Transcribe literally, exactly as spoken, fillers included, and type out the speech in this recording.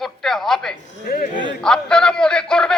করতে হবে। আপনারা মনে করবেন।